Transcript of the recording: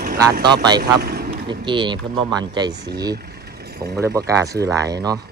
ร้านต่อไปครับ เมื่อกี้นี่เพิ่นบ่มั่นใจสี ผมก็เลยบ่กล้าซื้อหลายเนาะ